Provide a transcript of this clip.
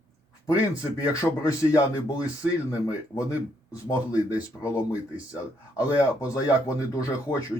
В принципі, якщо б росіяни були сильними, вони б змогли десь проломитися. Але позаяк вони дуже хочуть.